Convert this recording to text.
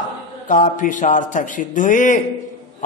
काफी सार्थक सिद्ध हुई।